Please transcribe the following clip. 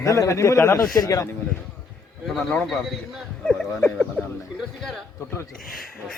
കിണറിന് ഉച്ചരിക്കണം. അപ്പൊ നല്ലോണം പ്രാർത്ഥിക്കാം. ഭഗവാനെ, വെള്ളം കാണണേ. തൊട്ട് വെച്ചോ.